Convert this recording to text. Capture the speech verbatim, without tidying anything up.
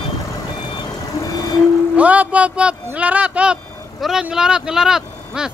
Op, op, op, ngelarat, op. Turun, ngelarat, ngelarat. Mas.